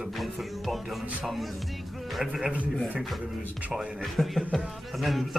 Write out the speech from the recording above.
Wonderful Bob Dylan songs, everything you can think of, he was trying it. And then